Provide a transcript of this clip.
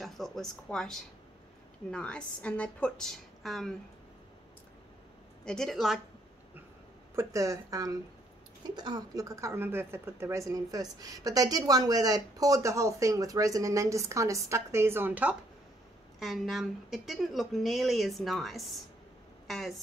I thought was quite nice. And they put, they did it like, put the, I think, oh look, I can't remember if they put the resin in first, but they did one where they poured the whole thing with resin and then just kind of stuck these on top. And it didn't look nearly as nice as